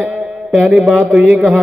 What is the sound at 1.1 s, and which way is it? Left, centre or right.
Speech, right.